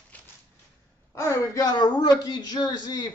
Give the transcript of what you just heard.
All right, we've got a rookie jersey